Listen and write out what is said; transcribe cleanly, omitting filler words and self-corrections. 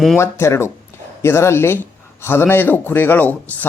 32. ಇದರಲ್ಲಿ 15 ಕುರಿಗಳು.